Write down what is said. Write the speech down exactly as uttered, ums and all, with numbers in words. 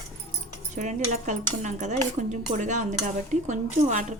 చూడండి, ఇలా కలుపుకున్నాం కదా, ఇది కొంచెం పొడిగా ఉంది కాబట్టి కొంచెం వాటర్.